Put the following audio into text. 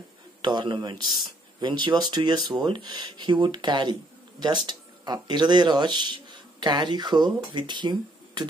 Tournaments. When she was 2 years old, he would carry just Irudayaraj carry her with him to